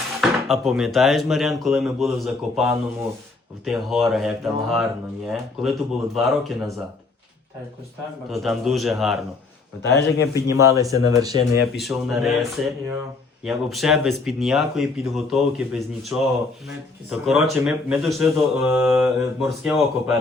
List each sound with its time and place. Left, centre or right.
0.2 s speech: centre
8.3 s speech: centre
9.8 s a man's voice: left
10.3 s speech: centre
11.6 s speech: centre